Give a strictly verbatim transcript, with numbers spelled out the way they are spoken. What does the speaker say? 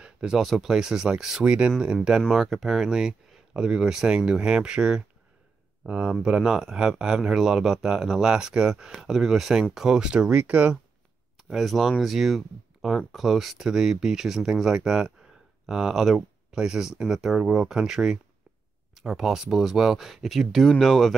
There's also places like Sweden and Denmark, apparently. Other people are saying New Hampshire. Um, but I'm not have I haven't heard a lot about that in Alaska. Other people are saying Costa Rica, as long as you aren't close to the beaches and things like that. Uh, other places in the third world country are possible as well. If you do know of